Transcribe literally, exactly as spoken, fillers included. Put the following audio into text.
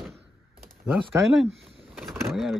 Is that a Skyline? Oh yeah.